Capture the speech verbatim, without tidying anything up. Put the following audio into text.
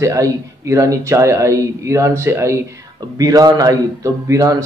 से आई ईरानी चाय आई, ईरान से आई बीरान आई, तो बीरान।